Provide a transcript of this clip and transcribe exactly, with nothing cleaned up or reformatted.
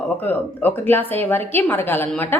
ఒక ఒక గ్లాస్ అయ్యే వరకు మరగాలన్నమాట.